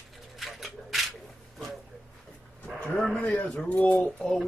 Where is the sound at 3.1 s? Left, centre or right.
Left.